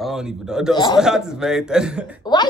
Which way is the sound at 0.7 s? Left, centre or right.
Centre.